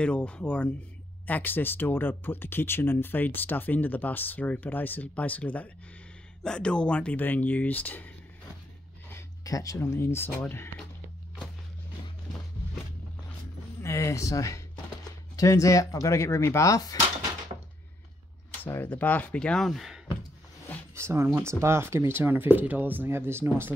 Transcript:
Or an access door to put the kitchen and feed stuff into the bus through, but basically that door won't be being used. Catch it on the inside. Yeah, so turns out I've got to get rid of my bath. So the bath be going. If someone wants a bath, give me $250 and they have this nice little